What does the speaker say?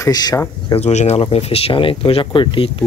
Fechar, porque as duas janelas vão fechar, né? Então eu já cortei tudo.